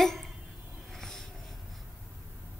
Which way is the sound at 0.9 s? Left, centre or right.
Centre.